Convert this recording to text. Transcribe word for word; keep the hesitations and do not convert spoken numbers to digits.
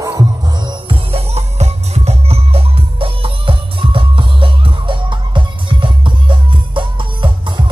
(no speech)